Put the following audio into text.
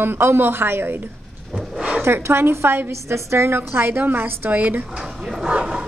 Omohyoid. 25 is the sternocleidomastoid.